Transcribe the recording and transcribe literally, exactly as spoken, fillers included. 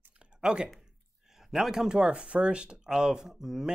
Okay, now we come to our first of many.